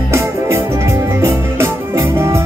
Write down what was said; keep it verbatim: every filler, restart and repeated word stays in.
(no speech)